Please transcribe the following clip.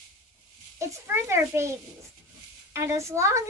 It's for their babies, and as long